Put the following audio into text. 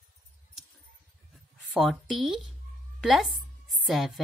40 plus 7.